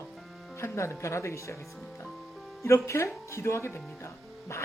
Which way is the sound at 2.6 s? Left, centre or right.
Left.